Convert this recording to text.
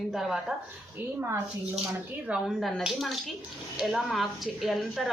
తర్వాత ఈ మార్కింగ్లో మనకి రౌండ్ అన్నది మనకి ఎలా మార్క్ ఎంత.